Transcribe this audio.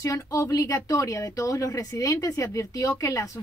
Obligatoria de todos los residentes y advirtió que las